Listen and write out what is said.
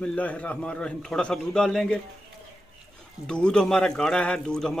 बिस्मिल्लाहिर्रहमानिर्रहीम। थोड़ा सा दूध डाल लेंगे। दूध हमारा गाढ़ा है, दूध हमारा।